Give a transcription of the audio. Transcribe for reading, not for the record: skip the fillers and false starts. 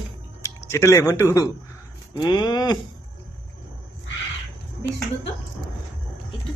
চেটেলে মন্টু। বেশ সুন্দর তো। একটু।